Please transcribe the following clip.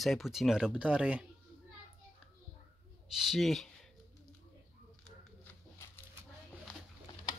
Să ai puțină răbdare și